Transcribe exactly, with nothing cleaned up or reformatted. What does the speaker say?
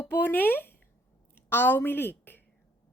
গোপনে আওয়ামী লীগ।